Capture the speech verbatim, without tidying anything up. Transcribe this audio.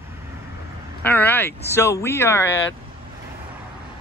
All right, so we are at